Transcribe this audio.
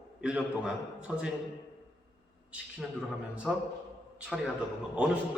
1년 동안 선생님 시키는 대로 하면서 처리하다 보면 어느 순간.